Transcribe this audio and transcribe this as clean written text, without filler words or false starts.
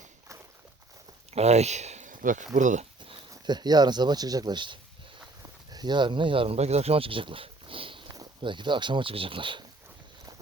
Ay bak burada da. Yarın sabah çıkacaklar işte. Yarın ne yarın? Belki de akşama çıkacaklar. Belki de akşama çıkacaklar.